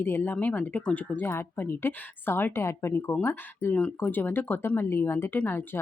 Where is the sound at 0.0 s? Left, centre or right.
Left; by 1.2 s centre.